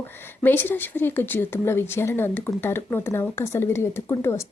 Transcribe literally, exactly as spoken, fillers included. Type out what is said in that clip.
మేషరాశి వారి యొక్క జీవితంలో విజయాలను అందుకుంటారు. నూతన అవకాశాలు వీరు వెతుక్కుంటూ వస్తారు.